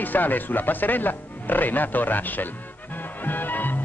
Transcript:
Sale sulla passerella Renato Rascel.